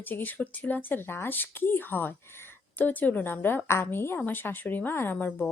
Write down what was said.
জিজ্ঞেস করছিল আচ্ছা রাস কি হয়? তো চলুন আমি, আমার শাশুড়ি মা আর আমার বর।